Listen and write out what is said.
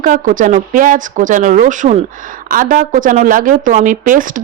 কোচানো পেঁয়াজ, কোচানো রসুন, আদা কোচানো লাগে, তো আমি পেস্ট।